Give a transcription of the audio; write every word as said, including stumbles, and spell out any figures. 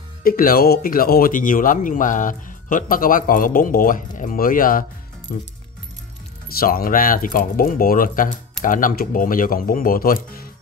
ích lờ ô, ích lờ ô thì nhiều lắm nhưng mà hết mất các bác, còn có bốn bộ rồi. Em mới uh, soạn ra thì còn có bốn bộ rồi, cả, cả năm mươi bộ mà giờ còn bốn bộ thôi.